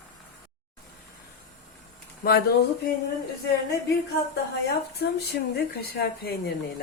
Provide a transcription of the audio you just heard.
Maydanozlu peynirin üzerine bir kat daha yaptım. Şimdi kaşar peynirini